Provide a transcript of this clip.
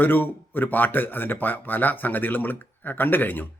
ഒരു പാട്ട്, അതിന്റെ പല സംഗതികളും നമ്മൾ കണ്ടു കഴിഞ്ഞു.